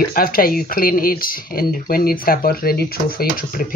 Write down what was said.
After you clean it and when it's about ready for you to prepare.